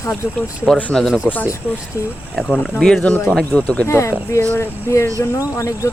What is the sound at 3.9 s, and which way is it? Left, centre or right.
Speech, left.